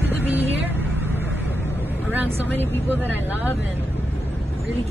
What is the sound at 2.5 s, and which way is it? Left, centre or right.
Speech, centre.